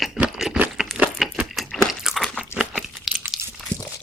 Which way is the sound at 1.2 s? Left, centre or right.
Centre.